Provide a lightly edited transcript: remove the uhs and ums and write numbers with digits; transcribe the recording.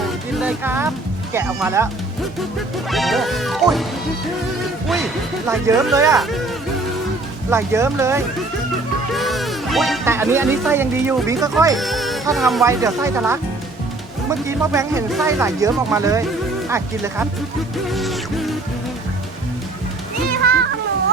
กินเลยครับ แกะออกมาแล้ว โอ้ย อุ้ยไหลเยิ้มเลยอะ ไหลเยิ้มเลย อุ้ยแต่อันนี้ไส้ยังดีอยู่บีค่อยๆถ้าทำไวเดี๋ยวไส้ทะลัก เมื่อกี้พ่อแบงค์เห็นไส้ไหลเยิ้มออกมาเลยอ่ะกินเลยครับ นี่พ่อของหนู